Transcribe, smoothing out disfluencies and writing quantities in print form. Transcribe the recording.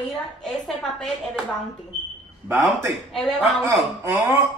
Mira, ese papel es de Bounty. Bounty. Es de Bounty.